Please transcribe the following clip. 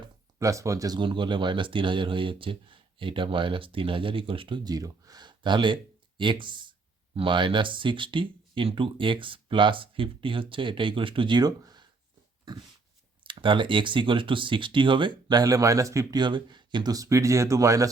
Plus 50 গুণ করলে minus 3000 হয়ে যাচ্ছে। এইটা minus 3000 equals to 0। তাহলে x minus 60 into x plus 50 হচ্ছে এটা equals to 0। তাহলে x equals to 60 হবে, না হলে মাইনাস 50 হবে। কিন্তু স্পিড যেহেতু মাইনাস।